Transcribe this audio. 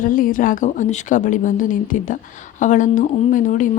ರಾಘವ್ ಅನುಷ್ಕಾ ಬಳಿ ಬಂದು ನಿಂತಿದ್ದ. ಅವಳನ್ನು ಒಮ್ಮೆ ನೋಡಿ.